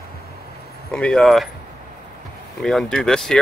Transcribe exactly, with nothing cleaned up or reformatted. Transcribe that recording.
Let me, uh, let me undo this here.